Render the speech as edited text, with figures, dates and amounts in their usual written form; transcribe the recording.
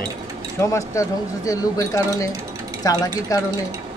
সমাজটা ধ্বংস হচ্ছে লোভের কারণে, চালাকির কারণে।